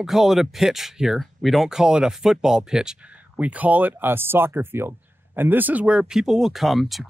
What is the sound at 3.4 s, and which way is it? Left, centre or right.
Speech, right.